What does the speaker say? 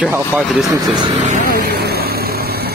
Sure how far the distance is.